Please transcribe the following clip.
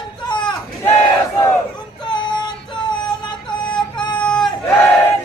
तुमचं आमचं नातं काय?